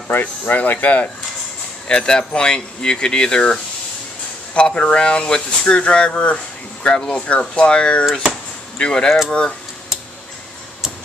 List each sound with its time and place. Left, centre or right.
0.2 s speech: left
1.9 s speech: centre
4.6 s speech: left
8.0 s speech: centre
8.7 s speech: centre